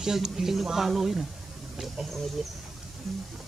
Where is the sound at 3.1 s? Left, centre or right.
Centre.